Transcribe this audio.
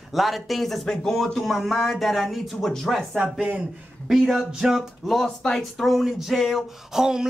A lot of things that's been going through my mind that I need to address. I've been beat up, jumped, lost fights, thrown in jail, homeless.